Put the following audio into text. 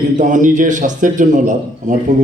কিন্তু আমার নিজের স্বাস্থ্যের জন্য লাভ, আমার পূর্ব।